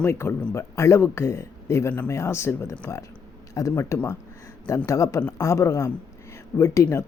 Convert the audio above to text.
கொள்ளும் அளவுக்கு தேவன் நம்மை ஆசீர்வதிப்பார். அது மட்டுமா, தன் தகப்பன் ஆபிரகாம் வெட்டின